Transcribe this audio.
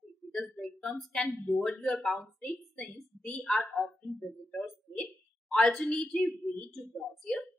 rate, because breadcrumbs can lower your bounce rate since they are offering visitors an alternative way to browse your